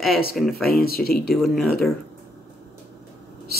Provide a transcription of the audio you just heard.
Asking the fans, should he do another